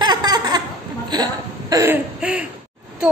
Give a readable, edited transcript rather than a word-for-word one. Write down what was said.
তো।